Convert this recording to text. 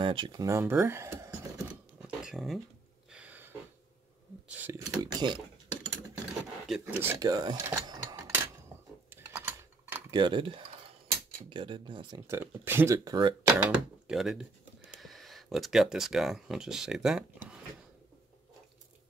Magic number. Okay. Let's see if we can't get this guy gutted. Gutted, I think that would be the correct term. Gutted. Let's gut this guy. We'll just say that.